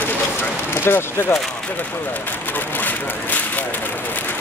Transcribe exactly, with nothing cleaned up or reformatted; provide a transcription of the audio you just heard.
这个是这个这个出来的。